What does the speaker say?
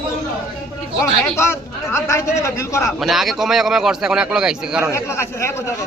হ্যাঁ, তো আর দায়িত্ব দিতে বিল করা। মানে আগে কমায় কমায় করছে, এখন এক লগে আইছে কারণে। এক লাখ আছে, হ্যাঁ, কইতে।